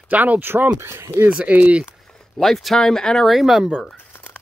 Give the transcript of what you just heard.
Donald Trump is a lifetime NRA member.